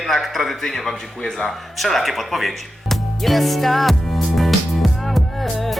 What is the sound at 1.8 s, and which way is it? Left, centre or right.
Speech, centre.